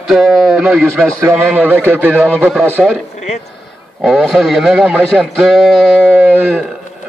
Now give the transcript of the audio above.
Norgesmesterne og Norway Cup-vinnerne på plass her. Og følgende gamle kjente.